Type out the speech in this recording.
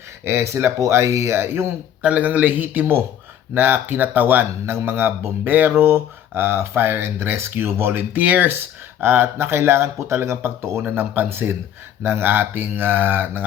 Eh, sila po ay yung talagang lehitimo na kinatawan ng mga bombero, fire and rescue volunteers, at na kailangan po talagang pagtuunan ng pansin ng ating